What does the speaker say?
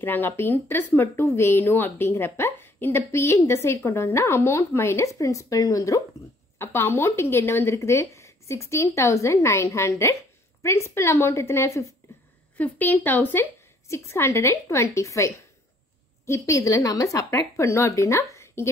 அப்போ இன்ட்ரெஸ்ட் மட்டும் வேணும் அப்படிங்கிறப்ப இந்த பிஏ இந்த சைட் கொண்டு வந்தோம்னா அமௌண்ட் மைனஸ் பிரின்சிபல்னு வந்துடும். அப்போ அமௌண்ட் இங்கே என்ன வந்திருக்குது? 16,900. பிரின்சிபல் அமௌண்ட் எத்தனை? 15,625. இப்போ இதில் நம்ம சப்ராக்ட் பண்ணோம் அப்படின்னா இங்கே.